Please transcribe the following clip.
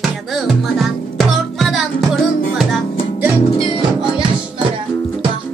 Yanılmadan, korkmadan, korunmadan döktüğün o yaşlara. Vah.